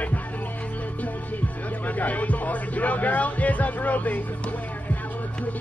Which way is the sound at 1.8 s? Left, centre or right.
Left.